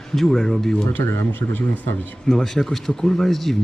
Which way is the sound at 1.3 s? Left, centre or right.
Left.